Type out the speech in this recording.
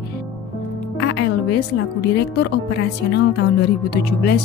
ALW selaku Direktur Operasional tahun 2017.